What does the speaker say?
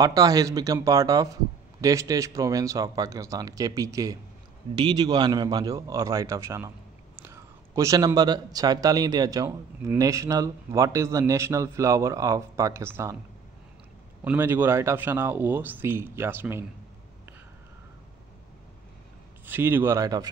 FATA has become part of dash dash province of Pakistan, KPK. D جيڪو آهي هن ۾ پنهنجو رائيٽ آپشن آهي. ڪوئسچن نمبر 46 تي اچون، what is the national flower of Pakistan? ان ۾ جيڪو رائيٽ آپشن آهي اهو سي ياسمين، سي جيڪو آهي رائيٽ آپشن.